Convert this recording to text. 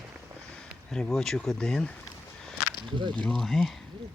Грибочок один, тут другий.